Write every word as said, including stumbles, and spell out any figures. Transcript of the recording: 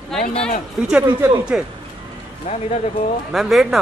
Ma'am ma'am ma'am पीछे पीछे पीछे। मैम इधर देखो। मैम वेट ना।